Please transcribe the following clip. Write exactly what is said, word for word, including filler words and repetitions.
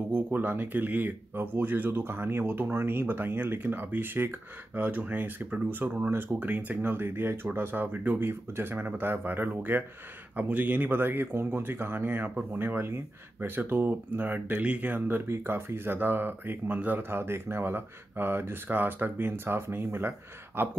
लोगों को लाने के लिए वो ये जो दो कहानी है वो तो उन्होंने नहीं बताई है, लेकिन अभिषेक जो हैं इसके प्रोड्यूसर, उन्होंने इसको ग्रीन सिग्नल दे दिया। एक छोटा सा वीडियो भी जैसे मैंने बताया वायरल हो गया। अब मुझे ये नहीं पता कि कौन कौन सी कहानियाँ यहाँ पर होने वाली हैं। वैसे तो दिल्ली के अंदर भी काफ़ी ज़्यादा एक मंज़र था देखने वाला, जिसका आज तक भी इंसाफ नहीं मिला। आपको।